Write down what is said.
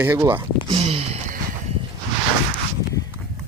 Irregular.